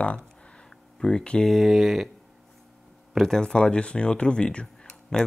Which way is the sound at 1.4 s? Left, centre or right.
Centre.